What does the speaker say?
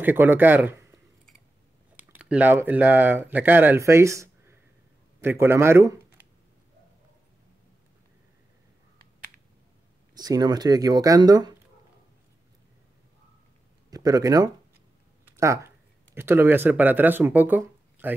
Que colocar la cara, el face del Colamaru. Si no me estoy equivocando. Espero que no. Ah, esto lo voy a hacer para atrás un poco.